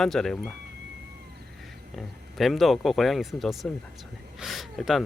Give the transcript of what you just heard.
잘해 엄마. 예, 뱀도 없고 고양이 있으면 좋습니다. 저는 일단.